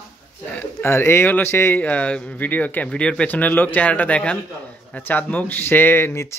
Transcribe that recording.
আর এই হলো সেই ভিডিওর পেছনের লোক, চেহারাটা দেখান, চাঁদমুখ, সে নিচ্ছে।